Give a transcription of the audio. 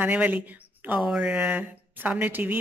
वाली, और सामने टीवी।